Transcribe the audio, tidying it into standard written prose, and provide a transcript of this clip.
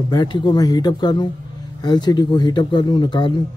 Battery को मैं heat up कर लूँ, LCD को हीटअप कर लूँ, निकाल लूँ।